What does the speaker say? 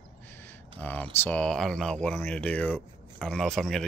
So I don't know what I'm going to do. I don't know if I'm going to